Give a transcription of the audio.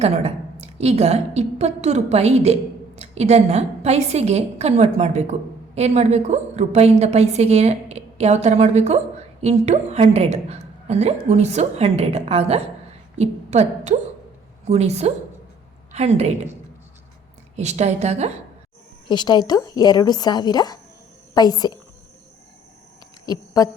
ಕನ್ನಡ. ಈಗ 20 ರೂಪಾಯಿ ಇದೆ. ಇದನ್ನು ಪೈಸೆಗೆ ಕನ್ವರ್ಟ್ ಮಾಡಬೇಕು. ಏನು ಮಾಡಬೇಕು? ರೂಪಾಯಿಯಿಂದ ಪೈಸೆಗೆ ಯಾವ ಥರ ಮಾಡಬೇಕು? ಇಂಟು 100, ಅಂದರೆ ಗುಣಿಸು 100. ಆಗ 20 ಗುಣಿಸು 100 ಎಷ್ಟಾಯ್ತಾಗ? ಎಷ್ಟಾಯಿತು? 2000 ಪೈಸೆ. 20.